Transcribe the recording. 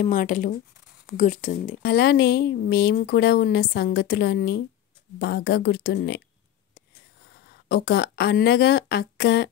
మాటలు గుర్తుంది. అలానే మేము కూడా ఉన్న సంగతులు అన్నీ బాగా గుర్తున్నాయి. ఒక అన్నగా అక్క.